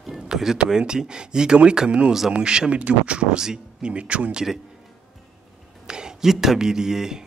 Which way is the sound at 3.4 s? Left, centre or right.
Centre.